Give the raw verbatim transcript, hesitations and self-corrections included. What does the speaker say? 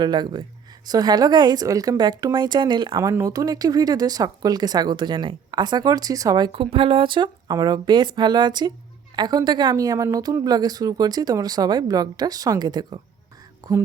লাগবে। So hello guys, welcome back to my channel. আমার নতুন একটি ভিডিওতে সকলকে স্বাগত জানাই। আশা করছি সবাই খুব ভালো আছো, আমরাও বেশ ভালো আছি। এখন থেকে আমি আমার নতুন ব্লগে শুরু করছি, তোমরা সবাই ব্লগটার সঙ্গে থেকো। ঘুম।